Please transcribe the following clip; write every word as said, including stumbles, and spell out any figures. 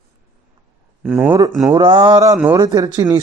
నోరు నోరారా నోరు తెరిచి నీ.